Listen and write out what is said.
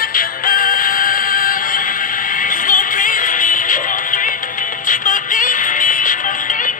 Love. You gon' pray for me, take my pain for me.